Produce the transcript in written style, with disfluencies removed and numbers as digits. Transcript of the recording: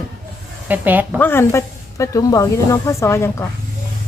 88บ่ ว่าหันป้าจุ๋มบอกอยู่เด้อเนาะพศหยังก่อน